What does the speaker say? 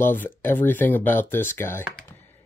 Love everything about this guy.